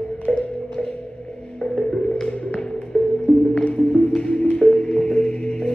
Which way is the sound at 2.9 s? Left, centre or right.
Centre.